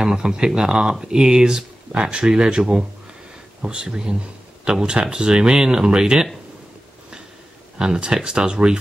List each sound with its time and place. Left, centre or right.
0.0 s speech: centre
7.8 s speech: centre